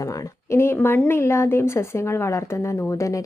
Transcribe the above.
ഇനി മണ്ണില്ലാതെയും സസ്യങ്ങൾ വളർത്തുന്ന നൂതന